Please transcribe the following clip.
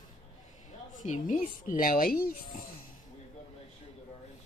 Si Miss Lawais.